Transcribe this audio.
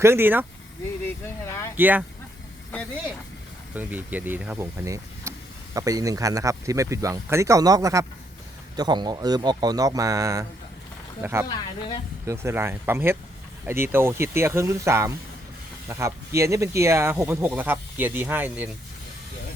เครื่องดีเนาะ ดีดีเครื่องใช้ได้ เกียร์ เกียร์ดี เครื่องดีเกียร์ดีนะครับผมคันนี้ ก็เป็นอีกหนึ่งคันนะครับที่ไม่ผิดหวังคันนี้เก่านอกนะครับ เจ้าของเอิมออกเก่านอกมานะครับ เครื่องลายด้วยนะ เครื่องเสื้อลายปั๊มเฮดไอดีโตขีดเตี้ยเครื่องรุ่น3นะครับเกียร์นี่เป็นเกียร์6,600นะครับเกียร์ D5NN